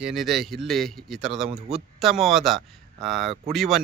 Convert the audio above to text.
ಏನಿದೆ ಇಲ್ಲಿ ಈ ಥರದ ಒಂದು ಉತ್ತಮವಾದ ಕುಡಿಯುವ.